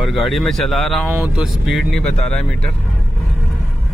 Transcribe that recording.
और गाड़ी में चला रहा हूँ तो स्पीड नहीं बता रहा है मीटर।